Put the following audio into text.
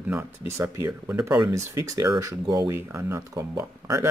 Not disappear. When the problem is fixed, the error should go away and not come back. Alright.